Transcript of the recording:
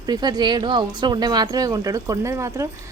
Prefer చేయడు, అవసరం ఉంటే మాత్రమే కొంటాడు. కొన్నది మాత్రం.